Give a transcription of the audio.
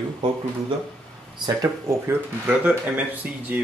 How to do the setup of your Brother MFC-J.